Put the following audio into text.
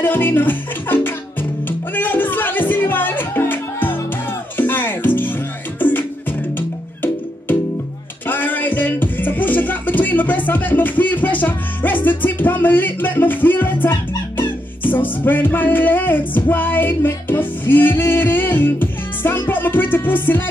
Don't need no. I love the slack, see man. Alright. Alright then. So push the cock between my breasts and make me feel pressure. Rest the tip on my lip, make me feel better. So spread my legs wide, make me feel it in. Stamp up my pretty pussy like.